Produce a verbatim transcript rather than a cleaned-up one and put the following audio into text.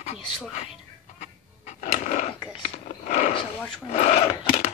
And you slide. Like this. So watch where my finger is.